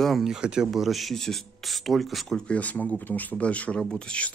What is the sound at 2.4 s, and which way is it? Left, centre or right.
Speech, centre.